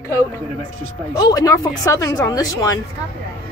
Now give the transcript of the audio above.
Coat. Oh, and Norfolk Southern's on this one.